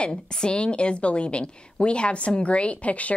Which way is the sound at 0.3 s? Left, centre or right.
Left.